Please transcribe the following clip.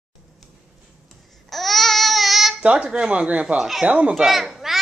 Talk to Grandma and Grandpa. Tell them about it.